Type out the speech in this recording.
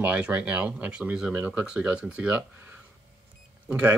Right now. Actually, let me zoom in real quick so you guys can see that. Okay.